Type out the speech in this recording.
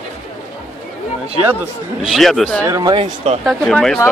Žiedus. Žiedus. Ir maisto. Ir maisto.